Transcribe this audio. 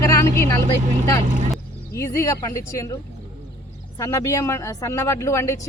ఎకరానికి 40 క్వింటాలు ఈజీగా పండించిండ్రు. సన్న బియ్యం, సన్న వడ్లు పండించి.